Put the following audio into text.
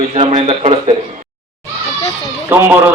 ವಿಜೃಂಭಣೆಯಿಂದ ಕಳಿಸ್ತೇವೆ. ತುಂಬು.